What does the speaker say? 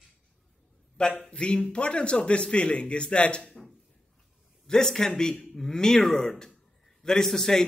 But the importance of this feeling is that this can be mirrored. That is to say,